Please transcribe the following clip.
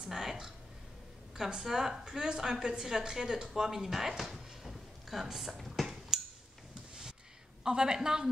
Comme ça, plus un petit retrait de 3 mm, comme ça. On va maintenant